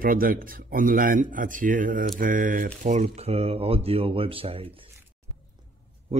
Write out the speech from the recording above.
Product online at the Polk Audio website. We